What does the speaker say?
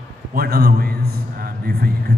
What other ways do you think you could